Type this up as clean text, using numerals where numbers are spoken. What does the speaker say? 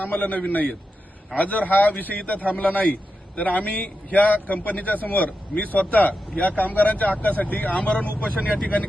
आम्हाला नवीन नाही आहेत. आज जर हा विषय इथं थांबला नाही तर आम्ही ह्या कंपनीच्या समोर मी स्वतः या कामगारांच्या हक्कासाठी आमरण उपोषण या ठिकाणी.